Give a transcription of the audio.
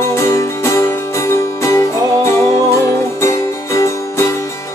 Oh.